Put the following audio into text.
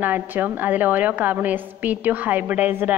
Atom, അതിൽ ഓരോ കാർബണും sp2 hybridised.